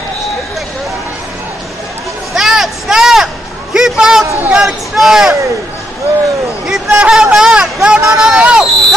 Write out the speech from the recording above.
Snap, snap! Keep out, you gotta snap! Keep the hell out! No, no, no, no!